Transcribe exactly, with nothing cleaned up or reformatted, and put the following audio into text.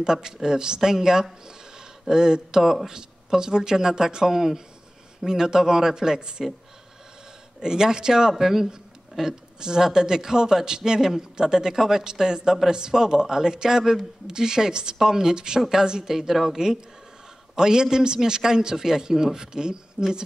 Ta wstęga, to pozwólcie na taką minutową refleksję. Ja chciałabym zadedykować, nie wiem, zadedykować to jest dobre słowo, ale chciałabym dzisiaj wspomnieć przy okazji tej drogi o jednym z mieszkańców Jachimówki.